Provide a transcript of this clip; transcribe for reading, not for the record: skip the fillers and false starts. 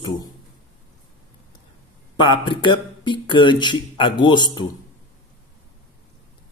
Páprica picante a gosto.